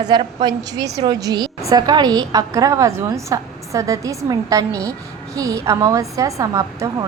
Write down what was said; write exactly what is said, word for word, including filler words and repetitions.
हजार पंचवीस रोजी सकाळी अकरा वाजून स सदतीस मिनिटांनी ही अमावस्या समाप्त होणार.